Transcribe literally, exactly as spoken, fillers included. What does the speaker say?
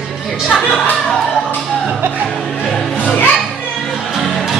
Picture.